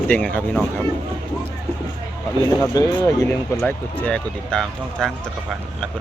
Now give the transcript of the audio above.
เต็งกันครับพี่น้องครับ ก่อนอื่นนะครับเด้ออย่าลืมกดไลค์กดแชร์กดติดตามช่องช้างจักรพันธ์และ